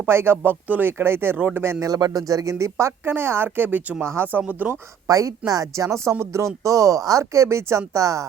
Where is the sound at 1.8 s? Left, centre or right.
Right.